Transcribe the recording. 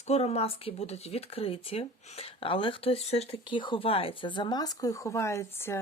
Скоро маски будуть відкриті, але хтось все ж таки ховається. За маскою ховається.